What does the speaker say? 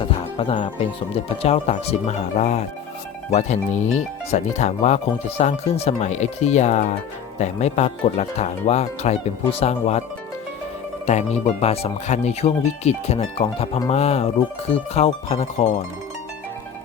ถาปนาเป็นสมเด็จพระเจ้าตากสินมหาราช วัดแห่งนี้สันนิษฐานว่าคงจะสร้างขึ้นสมัยอยุธยา แต่ไม่ปรากฏหลักฐานว่าใครเป็นผู้สร้างวัด แต่มีบทบาทสำคัญในช่วงวิกฤตขณะกองทัพพม่ารุกคืบเข้าพระนคร